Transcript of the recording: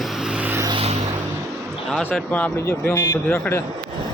આ સાઈડ પણ આપણી જો ભેહું બધી રખડે.